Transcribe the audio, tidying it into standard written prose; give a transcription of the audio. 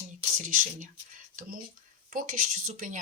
Якісь рішення. Тому поки що зупиняємо.